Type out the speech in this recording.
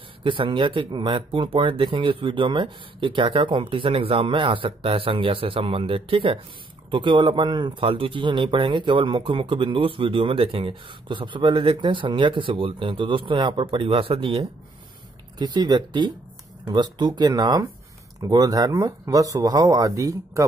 कि संज्ञा के महत्वपूर्ण पॉइंट देखेंगे इस वीडियो में कि क्या क्या कंपटीशन एग्जाम में आ सकता है संज्ञा से संबंधित। ठीक है, तो केवल अपन फालतू चीजें नहीं पढ़ेंगे, केवल मुख्य मुख्य बिंदु उस वीडियो में देखेंगे। तो सबसे पहले देखते हैं संज्ञा किसे बोलते हैं। तो दोस्तों यहाँ पर परिभाषा दी है, किसी व्यक्ति, वस्तु के नाम, गुणधर्म व स्वभाव आदि का।